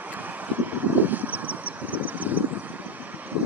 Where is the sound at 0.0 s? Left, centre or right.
Right.